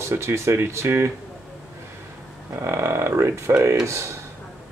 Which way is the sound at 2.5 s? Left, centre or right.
Right.